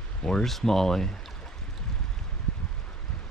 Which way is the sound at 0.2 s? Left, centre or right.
Centre.